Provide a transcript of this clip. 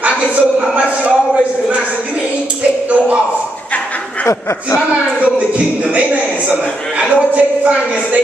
I get so, my wife, she always reminds me, you ain't take no offering. See, my mind is on the kingdom. Amen, somebody. I know it takes finance.